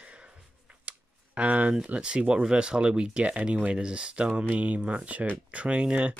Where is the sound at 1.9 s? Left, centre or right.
Right.